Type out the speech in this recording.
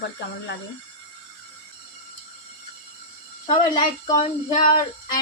কেমন লাগে। সবাই like, comment, share.